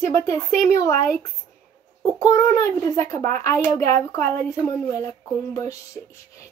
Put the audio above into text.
Se bater 100 mil likes, o coronavírus acabar, aí eu gravo com a Larissa Manoela com vocês.